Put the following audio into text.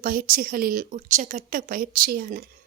பயிற்சிகளில் உச்சகட்ட பயிற்சியான.